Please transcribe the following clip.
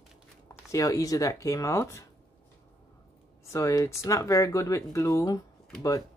See how easy that came out? So it's not very good with glue, but